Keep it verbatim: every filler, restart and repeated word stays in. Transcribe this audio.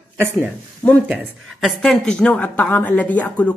أسنان. ممتاز. أستنتج نوع الطعام الذي يأكله.